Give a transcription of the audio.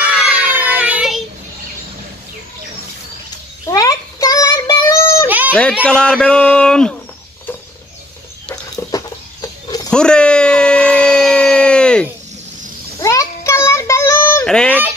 Red color balloon. Red color balloon. Hooray! Red color balloon. Red.